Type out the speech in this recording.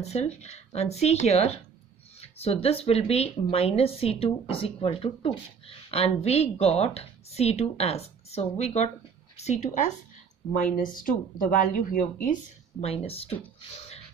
Cancel, and see here, so this will be minus C2 is equal to 2, and we got C2 as, so we got C2 as minus 2. The value here is minus 2.